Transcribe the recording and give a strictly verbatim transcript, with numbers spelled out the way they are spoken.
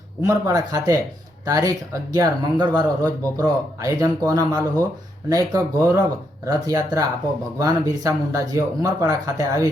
ઉમરપાડા ખાતે તારીખ અગિયાર મંગળવારો રોજ બપોરો આયોજન કોના માલું અને એક ગૌરવ રથયાત્રા આપો ભગવાન બિરસા મુંડાજીઓ ઉમરપાડા ખાતે આવી.